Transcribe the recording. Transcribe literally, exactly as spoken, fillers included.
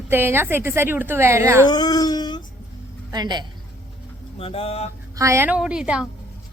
ഞാൻ സെറ്റ് സാരി ഉടുത്ത് വരാ. വേണ്ടേ? ഹയാന ഓടിട്ടാ.